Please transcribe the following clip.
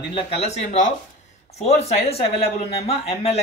దీంట్లో కలర్స్ ఏం రావు. 4 sizes available ఉన్నాయమ్మా. M L.